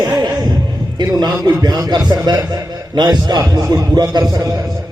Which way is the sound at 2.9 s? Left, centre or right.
Right.